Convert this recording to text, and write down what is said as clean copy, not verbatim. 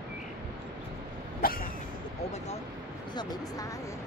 Oh my god, sao biển xa vậy?